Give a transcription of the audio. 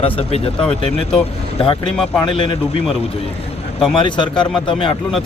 ધારાસભ્ય જતા હોય તો એમને તો ઢાંકણીમાં પાણી લઈને ડૂબી મરવું જોઈએ. તમારી સરકારમાં તમે આટલું નથી.